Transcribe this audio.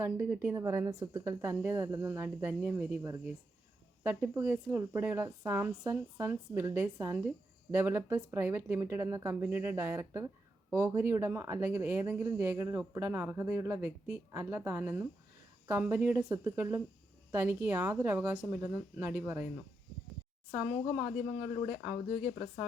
കണ്ടുകെട്ടിയെന്ന് പറയുന്ന സ്വത്തുക്കൾ തന്റേതല്ലെന്ന് നടി ധന്യ മേരി വർഗീസ്. തട്ടിപ്പുകേസിൽ ഉൾപ്പെടെയുള്ള Samson Sons Builders and Developers Private Limited എന്ന കമ്പനിയുടെ ഡയറക്ടർ, ഓഹരിയുടമ അല്ലെങ്കിൽ ഏതെങ്കിലും രേഖകളിൽ ഒപ്പിടാൻ അർഹതയുള്ള വ്യക്തി അല്ല താനെന്നും കമ്പനിയുടെ സ്വത്തുക്കളിലും തനിക്ക് യാതൊരു അവകാശവുമില്ലെന്നും നടി പറയുന്നു. സമൂഹമാധ്യമങ്ങളിലൂടെ ഔദ്യോഗിക പ്രസ്താവന.